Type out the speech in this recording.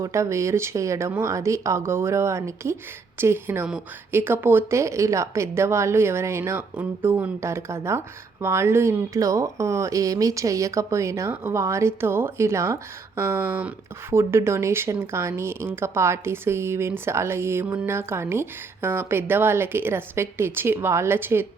వేరు చేయడము అది అగౌరవానికి చిహ్నము. ఇకపోతే ఇలా పెద్దవాళ్ళు ఎవరైనా ఉంటూ ఉంటారు కదా, వాళ్ళు ఇంట్లో ఏమీ చెయ్యకపోయినా వారితో ఇలా ఫుడ్ డొనేషన్ కానీ, ఇంకా పార్టీస్, ఈవెంట్స్ అలా ఏమున్నా కానీ పెద్దవాళ్ళకి రెస్పెక్ట్ ఇచ్చి వాళ్ళ.